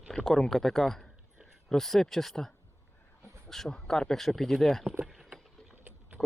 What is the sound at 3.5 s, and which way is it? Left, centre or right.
Speech, centre.